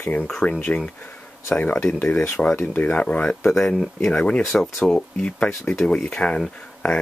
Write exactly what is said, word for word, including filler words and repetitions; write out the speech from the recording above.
And cringing, saying that I didn't do this right, I didn't do that right. But then, you know, when you're self-taught, you basically do what you can.